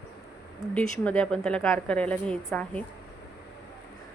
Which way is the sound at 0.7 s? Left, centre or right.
Centre.